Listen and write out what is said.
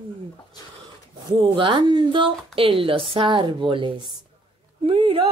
Jugando en los árboles. ¡Mira!